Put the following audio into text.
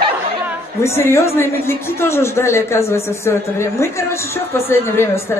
Вы серьезно, и медляки тоже ждали, оказывается, все это время. Мы, короче, что в последнее время стараемся?